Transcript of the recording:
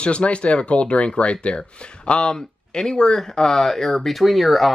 It's just nice to have a cold drink right there. Anywhere or between your